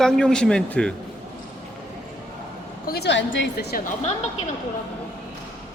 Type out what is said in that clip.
쌍용 시멘트. 거기 좀 앉아있어, 시연. 엄마 한 바퀴만 돌아보고.